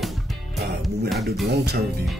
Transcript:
When I do the long-term review.